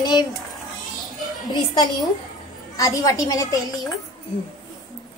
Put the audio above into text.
मैंने बरिस्ता ली हूँ, आधी वाटी मैंने तेल ली हूँ।